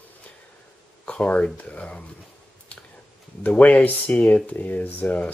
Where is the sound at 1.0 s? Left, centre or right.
Left.